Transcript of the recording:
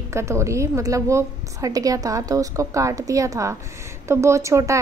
दिक्कत हो रही, मतलब वो फट गया था तो उसको काट दिया था, तो बहुत छोटा।